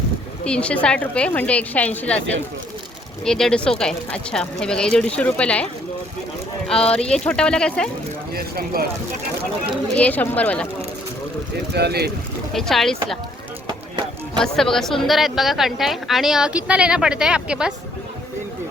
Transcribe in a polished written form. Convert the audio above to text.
360 रुपये म्हणजे 180ला असेल. ये 150 का है. अच्छा, हे बघा, ये 150 रुपयाला आहे. और ये छोटा वाला कैसा है? ये 100. ये 100 वाला. ये 40. हे 40ला. मस्त बघा, सुंदर आहेत बघा कंठा आहे. आणि कितना लेना पड़ता है आपके पास?